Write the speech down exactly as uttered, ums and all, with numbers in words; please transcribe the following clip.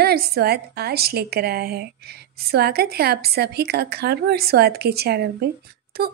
और स्वाद आज लेकर आया है। स्वागत है आप सभी का खाना और स्वाद के चैनल में। तो।